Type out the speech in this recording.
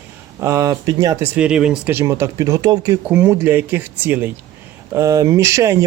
Підняти свій рівень, скажімо так, підготовки, кому для яких цілей. Мішені.